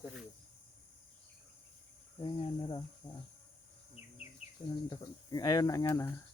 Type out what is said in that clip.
Kaya nga na ra. Ayaw na nga na.